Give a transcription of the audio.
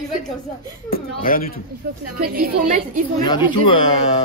Rien du tout. Il faut mettre Rien du tout.